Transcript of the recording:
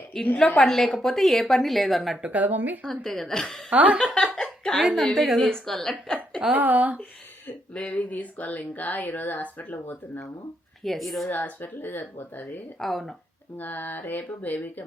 ఇంట్లో పని లేకపోతే ఏ పని లేదన్నట్టు కదా మమ్మీ? అంతే కదా. ఆ? ఏంది అంతే కదా? తీసుకోవాలంట. బేబీ తీసుకోవాలి. ఇంకా ఈరోజు హాస్పిటల్ పోతున్నాము. ఈరోజు హాస్పిటల్ సరిపోతుంది. అవును. ఇంకా రేపు బేబీకి.